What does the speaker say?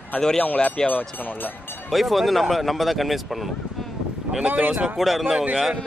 அது வரையும் அவங்கள ஹாப்பியாக வச்சுக்கணும்ல. ஒய்ஃப் வந்து நம்ம தான் கன்வின்ஸ் பண்ணணும். ஏன்னா இத்தனை வருஷமா கூட இருந்தவங்க.